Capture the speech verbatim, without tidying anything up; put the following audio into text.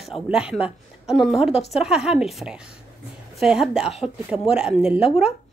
أو لحمه. أنا النهارده بصراحة هعمل فراخ، فهبدا أحط كام ورقة من اللورة.